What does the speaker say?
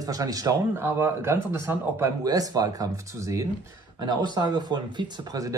Wahrscheinlich staunen, aber ganz interessant auch beim US-Wahlkampf zu sehen. Eine Aussage von Vizepräsident.